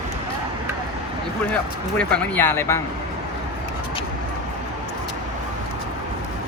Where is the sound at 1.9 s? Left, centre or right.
Centre.